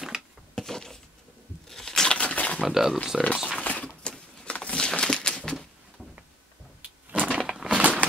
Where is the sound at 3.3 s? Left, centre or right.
Centre.